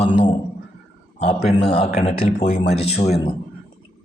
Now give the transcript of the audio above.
വന്നു, ആ പെണ്ണ് ആ കിണറ്റിൽ പോയി മരിച്ചു എന്ന്.